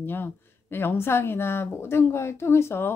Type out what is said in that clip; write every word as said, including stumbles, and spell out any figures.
영상이나 모든 걸 통해서.